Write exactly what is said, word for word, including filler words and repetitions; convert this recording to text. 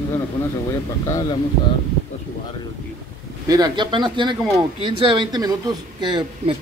Se nos fue una cebolla para acá, le vamos a dar a su barrio aquí. Mira, aquí apenas tiene como quince, veinte minutos que